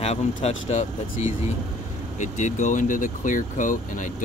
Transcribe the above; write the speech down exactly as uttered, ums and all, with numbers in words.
Have them touched up, that's easy. It did go into the clear coat, and I